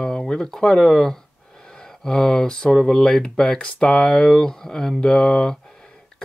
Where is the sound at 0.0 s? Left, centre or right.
Centre.